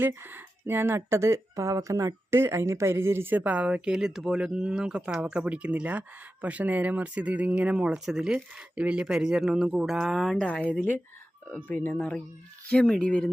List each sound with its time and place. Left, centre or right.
0.0 s speech: right; by 10.3 s centre
10.3 s speech: centre